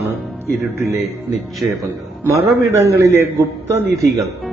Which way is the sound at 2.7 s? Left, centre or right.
Right.